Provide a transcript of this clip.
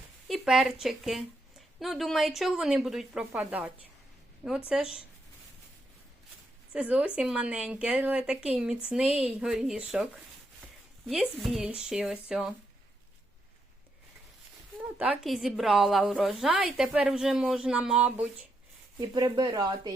І перчики. Ну, думаю, чого вони будуть пропадати? Оце ж це зовсім маленький, але такий міцний горішок. Є більші ось. О. Ну, так і зібрала урожай. Тепер вже можна, мабуть, і прибирати.